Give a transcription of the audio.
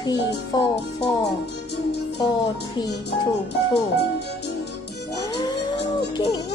3 4 4 4 3 2 2 ว้าว เก่ง.